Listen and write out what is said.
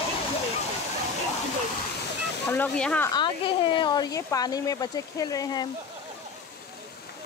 हम लोग यहाँ आ गए हैं और ये पानी में बच्चे खेल रहे हैं।